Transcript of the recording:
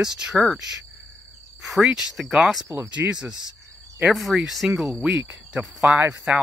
This church preached the gospel of Jesus every single week to 5,000.